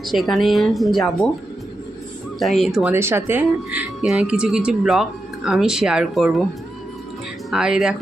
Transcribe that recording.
সেখানে যাব। তাই তোমাদের সাথে কিছু কিছু ব্লগ আমি শেয়ার করব। আর এই দেখো।